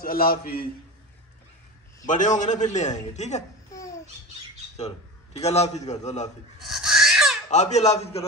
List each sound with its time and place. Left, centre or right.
0.0 s a man's voice: left
2.0 s a child's voice: left
6.6 s a sound: centre
7.4 s a man's voice: centre